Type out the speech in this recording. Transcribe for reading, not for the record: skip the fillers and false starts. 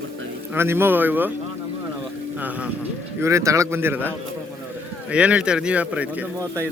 ಅಣ್ಣ, ನಿಮ್ಮ ಇವು? ಹಾಂ ಹಾಂ ಹಾಂ ಇವರೇನು ತಗೊಳಕ್ ಬಂದಿರೋದಾ? ಏನು ಹೇಳ್ತಾರೆ ನೀವು ವ್ಯಾಪಾರ ಇದಕ್ಕೆ? 35.